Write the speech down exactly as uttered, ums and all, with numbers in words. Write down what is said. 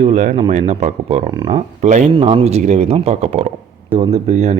வீடியோவில் நம்ம என்ன பார்க்க போகிறோம்னா plain non veg gravy தான் பார்க்க போகிறோம். இது வந்து பிரியாணி.